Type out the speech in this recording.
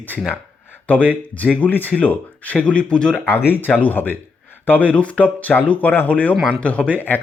দিচ্ছি না। তবে যেগুলি ছিল সেগুলি পুজোর আগেই চালু হবে। তবে রুফটপ চালু করা হলেও মানতে হবে।